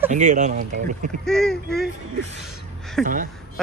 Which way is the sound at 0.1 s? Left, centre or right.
Right.